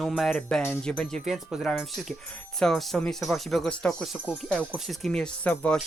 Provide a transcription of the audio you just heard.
Numer będzie, więc pozdrawiam wszystkie, co są miejscowości Białegostoku, Sokółki, Ełku, wszystkie miejscowości.